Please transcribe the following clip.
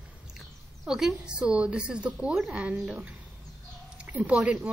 Okay, so this is the code, and important.